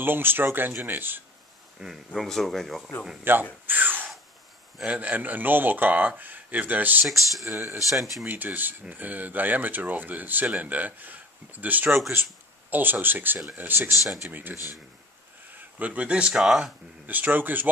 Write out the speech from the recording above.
Long stroke engine is. うん、 long stroke engine わかる。 Yeah. And a normal car, if there's 6 centimeters diameter of the cylinder, the stroke is also 6 centimeters. But with this car, the stroke is